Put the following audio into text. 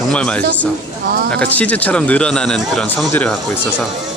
정말 맛있어. 약간 치즈처럼 늘어나는 그런 성질을 갖고 있어서.